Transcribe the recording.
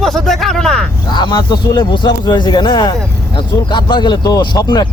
বছর ধরে কাটো না। আমার তো চুলে বসরা বসরা হয়েছে কেন, চুল কাটবার গেলে তো স্বপ্ন।